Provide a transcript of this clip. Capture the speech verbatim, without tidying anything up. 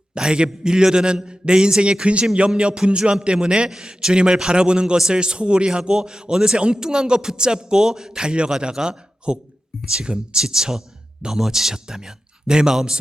나에게 밀려드는 내 인생의 근심, 염려, 분주함 때문에 주님을 바라보는 것을 소홀히 하고 어느새 엉뚱한 것 붙잡고 달려가다가 혹 지금 지쳐 넘어지셨다면 내 마음속